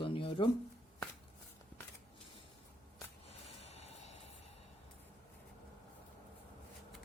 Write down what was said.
Kullanıyorum.